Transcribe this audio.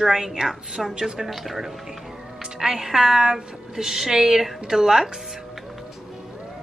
Drying out, so I'm just gonna throw it away. I have the shade Deluxe.